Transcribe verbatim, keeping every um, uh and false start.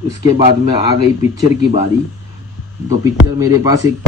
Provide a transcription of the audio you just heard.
उसके बाद में आ गई पिक्चर की बारी। तो पिक्चर मेरे पास एक।